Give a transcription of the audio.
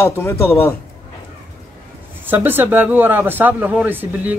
17aad. Sabe sabaabi waraaba saabla rooraysa biliin.